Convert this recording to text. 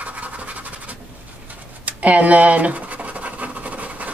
And then